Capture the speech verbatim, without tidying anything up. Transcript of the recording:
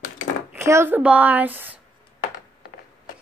Kills the boss.